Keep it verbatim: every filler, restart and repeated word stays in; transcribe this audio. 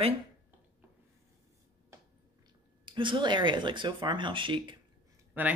This whole area is like so farmhouse chic. Then I